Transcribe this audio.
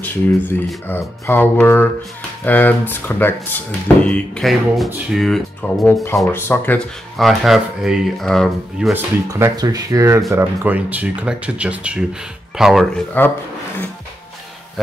To the power and connect the cable to a wall power socket. I have a USB connector here that I'm going to connect it just to power it up.